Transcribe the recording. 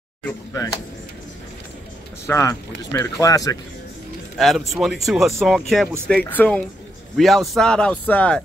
Beautiful thing. Hassan, we just made a classic. Adam 22, Hassan Campbell, stay tuned. We outside, outside.